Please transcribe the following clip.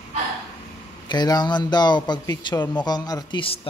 Kailangan daw pag picture mukhang artista.